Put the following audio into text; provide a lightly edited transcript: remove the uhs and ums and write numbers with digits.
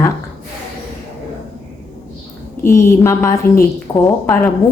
I-marinate ko para.